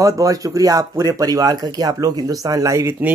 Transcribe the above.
बहुत बहुत शुक्रिया आप पूरे परिवार का कि आप लोग हिंदुस्तान लाइव इतनी।